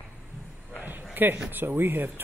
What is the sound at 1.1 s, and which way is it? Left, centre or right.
Speech, right.